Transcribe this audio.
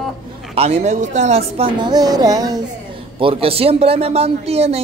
A mí me gustan las panaderas porque siempre me mantienen.